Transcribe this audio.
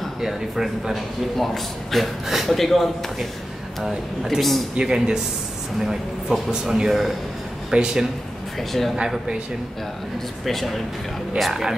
Yeah, different planet. With Mars. Yeah. Okay, go on. Okay. I think you can just something like focus on your passion. Passion. I have a passion. Yeah, just passion. Yeah, I'm